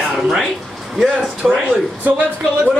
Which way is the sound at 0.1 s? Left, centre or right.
Centre.